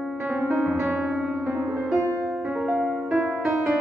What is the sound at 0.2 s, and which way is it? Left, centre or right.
Music, right.